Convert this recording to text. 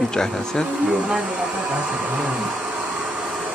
Muchas gracias.